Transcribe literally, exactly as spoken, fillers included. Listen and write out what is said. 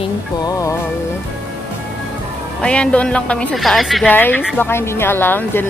Pool. Ayan, doon lang kami sa taas, guys. Baka hindi niyo alam, dyan.